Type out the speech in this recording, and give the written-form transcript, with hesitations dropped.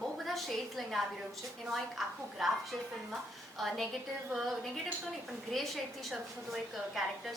બહુ બધા શેડ્સ લઈને આવી રહ્યું છે. એનો આ એક આખો ગ્રાફ છે ફિલ્મમાં. નેગેટિવ, નેગેટિવ તો નહીં પણ ગ્રે શેડથી શરૂ થતો એક કેરેક્ટર.